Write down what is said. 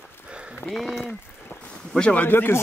Moi j'aimerais bien que.